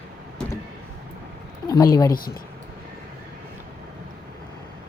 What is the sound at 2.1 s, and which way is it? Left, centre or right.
Speech, left.